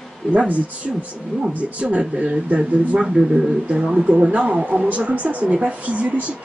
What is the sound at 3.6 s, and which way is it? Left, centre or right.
Speech, right.